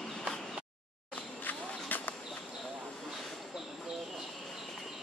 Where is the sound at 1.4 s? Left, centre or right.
Left.